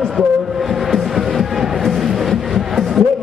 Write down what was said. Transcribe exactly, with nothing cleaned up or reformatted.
Petersburg.